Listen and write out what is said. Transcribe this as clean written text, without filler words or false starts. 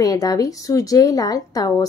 മേധാവി സുജയ് ലാൽ.